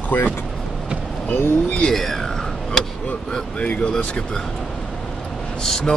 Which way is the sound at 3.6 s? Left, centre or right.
Left.